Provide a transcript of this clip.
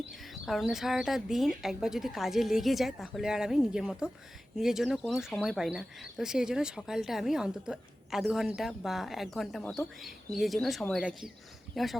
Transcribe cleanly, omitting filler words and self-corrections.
কারণ সারাটা দিন একবার যদি কাজে লেগে যায় তাহলে আর আমি নিজের মতো নিজের জন্য কোনো সময় পাই না। তো সেই জন্য সকালটা আমি অন্তত আধ ঘন্টা বা 1 ঘন্টা মতো নিজের জন্য সময় রাখি। এবার।